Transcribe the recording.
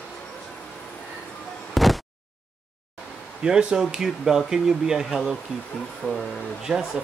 You're so cute, Belle. Can you be a Hello Kitty for just a